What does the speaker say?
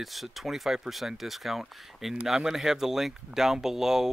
It's a 25% discount, and I'm going to have the link down below.